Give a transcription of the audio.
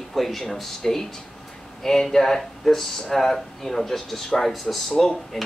Equation of state, and this just describes the slope in